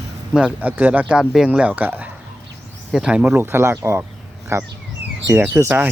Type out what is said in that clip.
เมื่อเกิดอาการเบ่งแล้วก็ เฮ็ดให้มดลูกทะลักออกครับ นี่แหละคือสา